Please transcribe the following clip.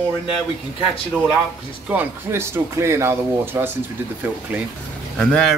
More in there, we can catch it all out because it's gone crystal clear now, the water, since we did the filter clean. And there